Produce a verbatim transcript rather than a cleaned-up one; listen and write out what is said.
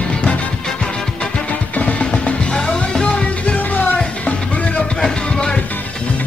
I know you didn't mind, but it affects your life.